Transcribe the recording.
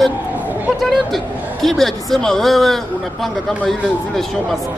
Uko talented. Kibe akisema wewe unapanga kama zile show.